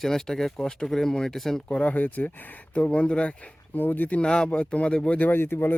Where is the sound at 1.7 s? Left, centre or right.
Left.